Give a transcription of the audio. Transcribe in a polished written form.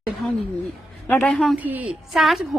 เป็นห้องอย่างนี้ เราได้ห้องที่36